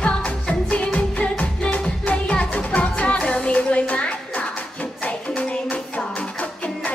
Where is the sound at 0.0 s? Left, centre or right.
Left.